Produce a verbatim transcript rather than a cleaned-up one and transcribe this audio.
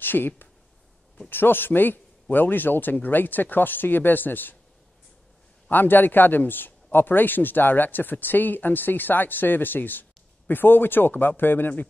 Cheap, but trust me, will result in greater costs to your business. I'm Derek Adams, Operations Director for T and C Site Services. Before we talk about permanent